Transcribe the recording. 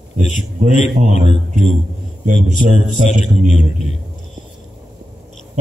It's a great honor to be able to serve such a community.